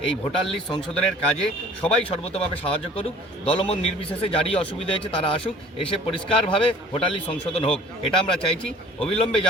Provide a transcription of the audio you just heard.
এই voter list সংশোধনের কাজে সবাই সর্বতোভাবে সাহায্য করুক, দলমত নির্বিশেষে যারই অসুবিধা হয়েছে তারা আসুক, এসে পরিষ্কারভাবে ভোটার লিস্ট সংশোধন হোক, এটা আমরা চাইছি অবিলম্বে।